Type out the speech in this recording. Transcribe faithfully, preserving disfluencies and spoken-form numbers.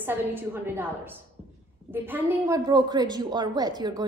seventy-two hundred dollars. Depending what brokerage you are with, you're going